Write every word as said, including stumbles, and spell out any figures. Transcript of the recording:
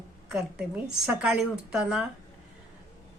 करते मी. सकाळी उठताना.